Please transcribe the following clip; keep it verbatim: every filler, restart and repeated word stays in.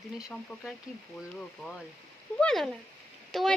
দিনের সম্পর্কে আর কি বলবো বল? বলো না তোমার।